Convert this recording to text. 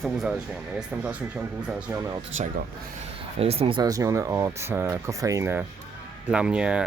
Jestem uzależniony. Jestem w dalszym ciągu uzależniony od czego? Jestem uzależniony od kofeiny. Dla mnie